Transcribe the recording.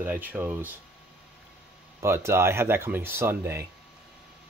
That I chose. But I have that coming Sunday.